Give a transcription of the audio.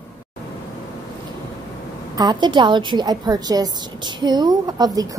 At the Dollar Tree, I purchased two of the